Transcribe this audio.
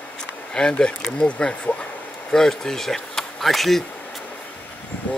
And the movement for first is Ashi.